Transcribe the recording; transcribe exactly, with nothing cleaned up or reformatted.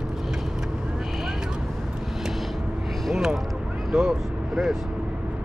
Uno, dos, tres.